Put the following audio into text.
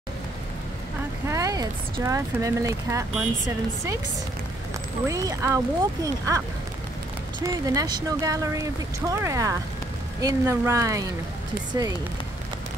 Okay, it's Jo from Emily Cat 176. We are walking up to the National Gallery of Victoria in the rain to see.